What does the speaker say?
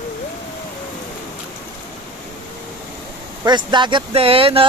First dagat din, no?